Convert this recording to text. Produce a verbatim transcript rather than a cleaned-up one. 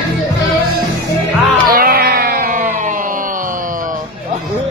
Oh.